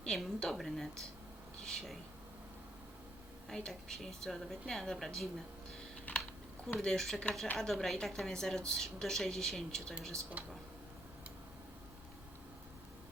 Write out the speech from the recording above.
Nie, mam dobry net dzisiaj. A i tak mi się nie chce ładować. Nie, dobra, dziwne. Kurde, już przekracza. A dobra, i tak tam jest zaraz do 60, także spoko.